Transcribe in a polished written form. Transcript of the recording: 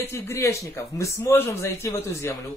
Этих грешников мы сможем зайти в эту землю?